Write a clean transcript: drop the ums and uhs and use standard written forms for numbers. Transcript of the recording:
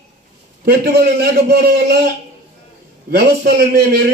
పెట్టుబడులు లేకపోవడం వల్ల వ్యవస్థలన్నీ.